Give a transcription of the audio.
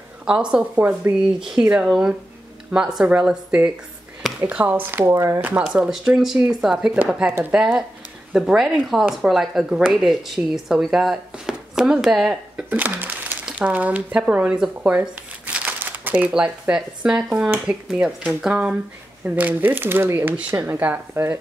Also for the keto mozzarella sticks, it calls for mozzarella string cheese, so I picked up a pack of that. The breading calls for like a grated cheese, so we got some of that. Pepperonis, of course. Babe likes that to snack on. Picked me up some gum. And then this really, we shouldn't have got, but